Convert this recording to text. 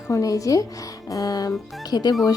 এখন এই যে খেতে বস।